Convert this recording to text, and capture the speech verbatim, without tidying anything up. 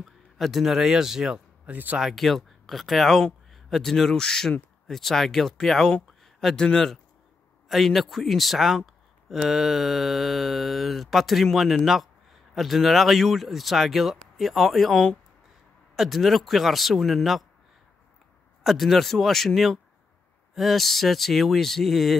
أدنر يازيض هذه تعقيض قيقيعو، أدنر وشن هذه تعقيض بيعو، أدنر أين كو إنسعى آه ال patrimoine النا، أدنر أغيول هذه تعقيض إي أون، أدنر كي غرسون النا، أدنر ثوغاشني الساتي ويزي.